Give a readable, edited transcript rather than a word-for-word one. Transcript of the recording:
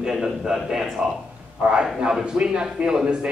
the dance hall. All right, now between that field and this